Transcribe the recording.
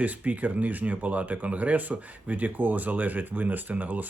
Спікер Нижньої палати Конгресу, від якого залежить винести на голосування.